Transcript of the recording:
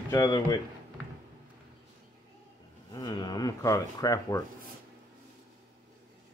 Each other with, I don't know, I'm gonna call it craft work.